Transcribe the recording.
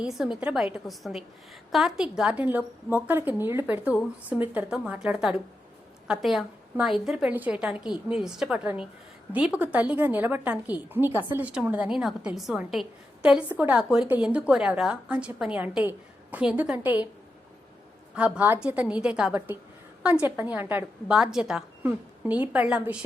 సుమిత్ర బయటకు వస్తుంది. కార్తీక్ గార్డెన్లో మొక్కలకి నీళ్లు పెడుతూ సుమిత్రతో మాట్లాడతాడు. అత్తయ్య, మా ఇద్దరు పెళ్లి చేయటానికి మీరు ఇష్టపడరని, దీపకు తల్లిగా నిలబడటానికి నీకు అసలు ఇష్టం ఉండదని నాకు తెలుసు అంటే, తెలుసు కూడా ఆ కోరిక ఎందుకు కోరావురా అని చెప్పని అంటే, ఎందుకంటే ఆ బాధ్యత నీదే కాబట్టి అని చెప్పని అంటాడు. బాధ్యత? నీ పెళ్ళాం విషయం.